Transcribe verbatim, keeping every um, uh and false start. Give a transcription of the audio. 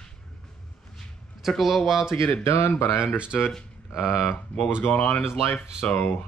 It took a little while to get it done, but I understood uh, what was going on in his life. So.